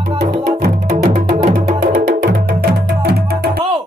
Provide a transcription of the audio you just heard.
हो।